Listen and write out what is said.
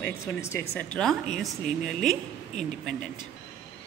X1, X2, etc. is linearly independent.